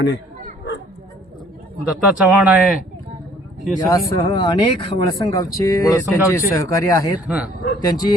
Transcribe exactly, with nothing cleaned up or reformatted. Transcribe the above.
दत्ता चव्हाण आहे. हे सगळे- यासह अनेक वळसंगावचे त्यांचे वळसंगावचे- सहकारी आहेत. हां. त्यांची.